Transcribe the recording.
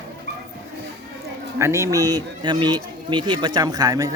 อันนี้มีที่ประจำขายไหม